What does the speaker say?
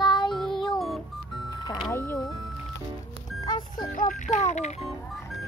Kayu. Kayu. Kasih lubang.